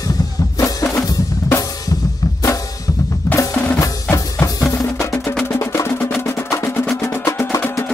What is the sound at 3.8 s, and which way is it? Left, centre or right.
Music, left.